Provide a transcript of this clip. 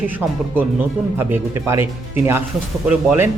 সম্পর্ক নতুনভাবে এগোতে পারে। তিনি আশ্বস্ত করে বলেন,